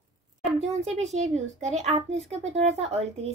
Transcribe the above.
आप जो से भी शेप यूज़ करें, आपने इसके ऊपर थोड़ा सा ऑयल ग्रीस।